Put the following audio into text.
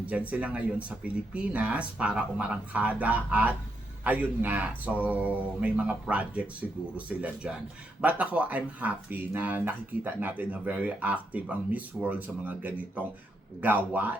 Diyan sila ngayon sa Pilipinas para umarangkada at ayun nga, so may mga projects siguro sila dyan. But ako, I'm happy na nakikita natin na very active ang Miss World sa mga ganitong gawa.